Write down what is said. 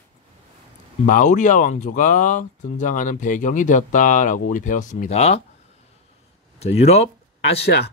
마우리아 왕조가 등장하는 배경이 되었다라고 우리 배웠습니다. 자, 유럽, 아시아.